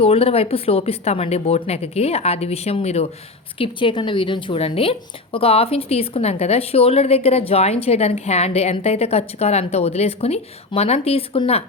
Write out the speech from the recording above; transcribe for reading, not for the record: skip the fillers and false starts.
Shoulder వైపు slope ఇస్తామండి boat నెక్కి. అది విషయం మీరు స్కిప్ చేయకుండా వీడియోని చూడండి. ఒక హాఫ్ ఇంచ్ తీసుకున్నాం కదా, షోల్డర్ దగ్గర జాయిన్ చేయడానికి హ్యాండ్ ఎంతైతే ఖర్చు కావాలో అంత వదిలేసుకుని మనం తీసుకున్న